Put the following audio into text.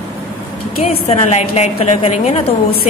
ठीक है, इस तरह light light colour करेंगे ना तो वो उससे।